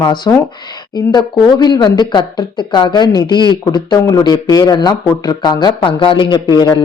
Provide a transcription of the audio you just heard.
மாதம் இந்த கோவில் வந்து கட்டுறதுக்காக நிதி கொடுத்தவங்களுடைய பேரெல்லாம் போட்டிருக்காங்க, பங்காளிங்க பேரெல்லாம்.